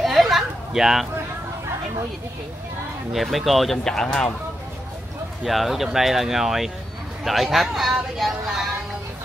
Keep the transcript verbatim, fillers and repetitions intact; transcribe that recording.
Ế lắm. Dạ. Em mua gì chứ chị? Nghiệp mấy cô trong chợ không? Giờ ở trong đây là ngồi đợi khách. Bây giờ là.